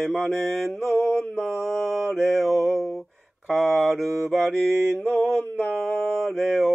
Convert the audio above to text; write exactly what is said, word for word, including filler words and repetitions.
マネのなれを、カルバリのなれを。